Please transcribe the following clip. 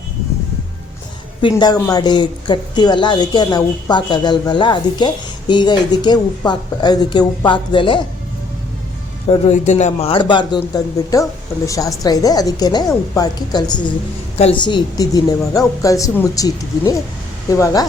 ಪಿಂಡ ಮಾಡಿ ಕಟ್ತೀವಲ್ಲ, ಅದಕ್ಕೆ ನಾವು ಉಪ್ಪು ಹಾಕೋದಲ್ವಲ್ಲ, ಅದಕ್ಕೆ ಈಗ ಇದಕ್ಕೆ ಉಪ್ಪು ಹಾಕ್ದಲೇ ಇದನ್ನು ಮಾಡಬಾರ್ದು ಅಂತಂದ್ಬಿಟ್ಟು ಒಂದು ಶಾಸ್ತ್ರ ಇದೆ. ಅದಕ್ಕೇ ಉಪ್ಪು ಹಾಕಿ ಕಲಸಿ ಕಲಸಿ ಇಟ್ಟಿದ್ದೀನಿ. ಇವಾಗ ಕಲಸಿ ಮುಚ್ಚಿ ಇಟ್ಟಿದ್ದೀನಿ. ಇವಾಗ.